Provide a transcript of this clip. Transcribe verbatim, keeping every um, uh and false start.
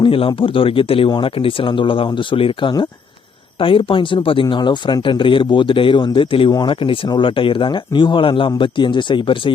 எல்லாம் பொறுத்த வரைக்கும் தெளிவான கண்டிஷன் வந்து உள்ளதாக வந்து சொல்லியிருக்காங்க. Tyre பாயிண்ட்ஸ்னு பார்த்தீங்கன்னாலும் front and rear both tyre வந்து தெளிவான கண்டிஷன் உள்ள டயர் தாங்க. நியூ ஹாலண்டில் ஐம்பத்தி அஞ்சு சைபர்.